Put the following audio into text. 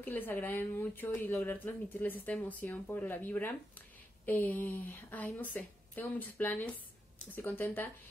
Que les agraden mucho y lograr transmitirles esta emoción por la vibra. Ay, no sé, tengo muchos planes, estoy contenta.